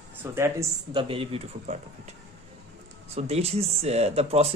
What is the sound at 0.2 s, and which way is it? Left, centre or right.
Speech, centre.